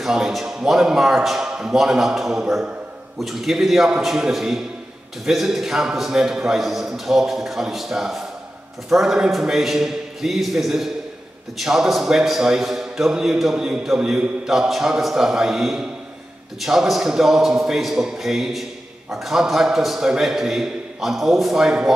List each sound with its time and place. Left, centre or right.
0.0 s a man's voice: centre